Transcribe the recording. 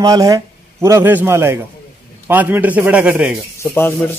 माल है, पूरा फ्रेश माल आएगा, 5 मीटर से बड़ा कट रहेगा। तो 5 मीटर।